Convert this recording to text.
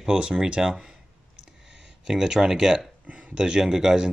Pulls from retail. I think they're trying to get those younger guys